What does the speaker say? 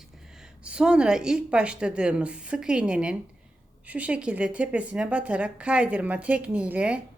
Sonra ilk başladığımız sık iğnenin şu şekilde tepesine batarak kaydırma tekniğiyle.